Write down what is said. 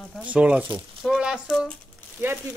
1600। 1600। या थी।